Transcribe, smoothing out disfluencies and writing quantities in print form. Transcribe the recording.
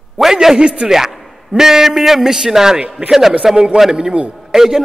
Wei nyɛ history a me meyɛ missionary, meka nyamesɛm nko ara na menim o. Ɛyɛ.